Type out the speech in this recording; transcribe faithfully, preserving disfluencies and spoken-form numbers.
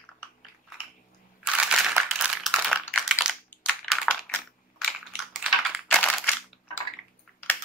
(no speech)